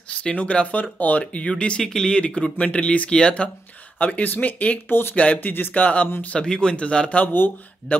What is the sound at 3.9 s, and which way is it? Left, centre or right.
Speech, left.